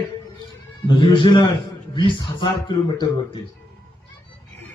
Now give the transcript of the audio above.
New Zealand 20,000 kilometre वरती.